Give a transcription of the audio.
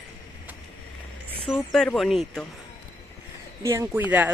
Súper bonito, bien cuidado.